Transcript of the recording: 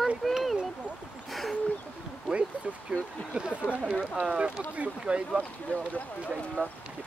Oui, sauf que Edouard qui fait une erreur de reprise à une main qui est